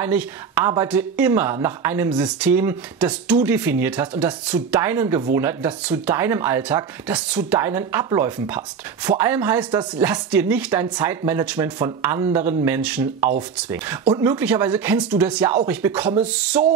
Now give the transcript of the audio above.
Ich arbeite immer nach einem System, das du definiert hast und das zu deinen Gewohnheiten, das zu deinem Alltag, das zu deinen Abläufen passt. Vor allem heißt das, lass dir nicht dein Zeitmanagement von anderen Menschen aufzwingen. Und möglicherweise kennst du das ja auch. Ich bekomme so